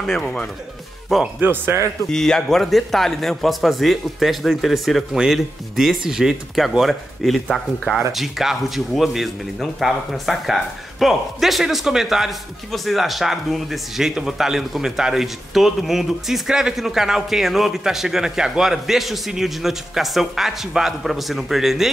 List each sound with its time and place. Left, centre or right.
0.2 s speech: centre
1.4 s speech: right
2.0 s speech: centre